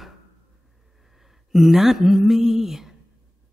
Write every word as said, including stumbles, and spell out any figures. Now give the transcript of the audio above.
Not me.